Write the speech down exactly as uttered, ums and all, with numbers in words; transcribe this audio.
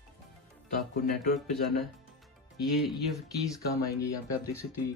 तो आपको नेटवर्क पे जाना है। ये ये कीज़ काम आएंगे, यहाँ पे आप देख सकते हो।